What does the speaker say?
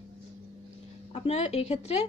আপনারা এক্ষেত্রে